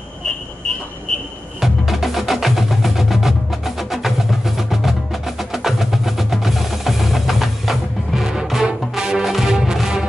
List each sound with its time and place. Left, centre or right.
1.6 s music: centre